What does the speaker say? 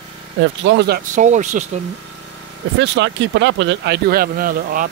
And as long as that solar system, if it's not keeping up with it, I do have another option.